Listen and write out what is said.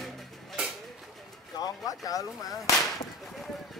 Tròn quá trời luôn mà.